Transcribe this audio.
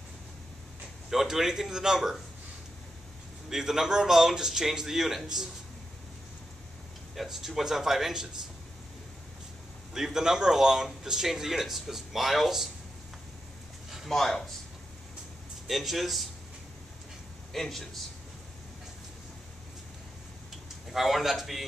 Don't do anything to the number. Leave the number alone, just change the units. Yeah, it's 2.75 inches. Leave the number alone, just change the units, because miles, miles. Inches, inches. If I wanted that to be